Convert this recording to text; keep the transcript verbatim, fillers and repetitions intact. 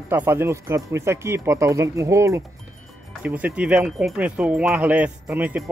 Tá fazendo os cantos com isso aqui, pode estar usando com rolo. Se você tiver um compressor, um airless, também você pode.